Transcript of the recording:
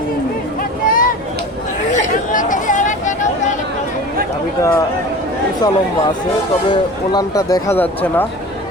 গাভীটা উঁচা লম্বা আছে, তবে ওলানটা দেখা যাচ্ছে না।